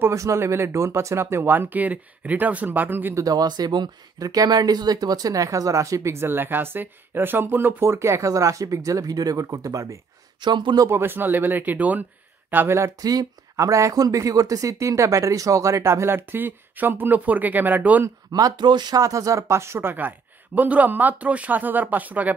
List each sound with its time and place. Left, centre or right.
0.0 s speech: right
3.2 s speech: right
10.4 s speech: right
10.9 s speech: right
13.0 s speech: right
18.3 s speech: right
18.9 s speech: right